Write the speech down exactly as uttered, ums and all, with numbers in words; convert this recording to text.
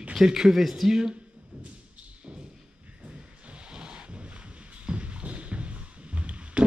Quelques vestiges.